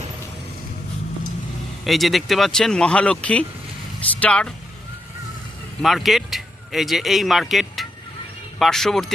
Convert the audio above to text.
এই যে দেখতে পাচ্ছেন মহালক্ষ্মী স্টার মার্কেট, এই যে এই মার্কেট পার্শ্ববর্তী।